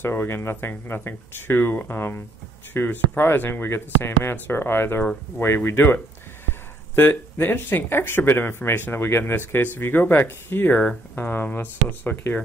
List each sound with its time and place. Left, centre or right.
0.0 s speech: left
7.0 s speech: left